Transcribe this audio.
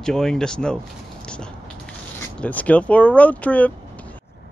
Enjoying the snow. So let's go for a road trip.